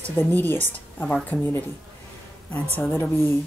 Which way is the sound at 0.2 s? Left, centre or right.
Left.